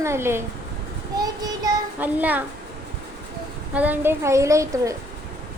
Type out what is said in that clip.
അല്ലേ? അല്ല, അതാണ്ട് ഹൈലൈറ്റർ.